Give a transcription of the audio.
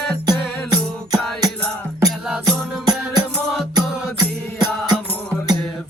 লুকাইলা, এলা জন্মের মতো দিয়া মোরে।